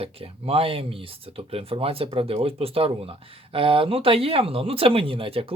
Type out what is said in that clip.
Таке має місце. Тобто інформація правдива. Ось пуста руна. Ну, таємно, ну це мені натякли.